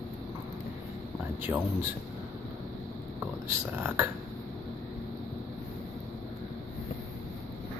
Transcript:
Come on, Jones. Go to the sock.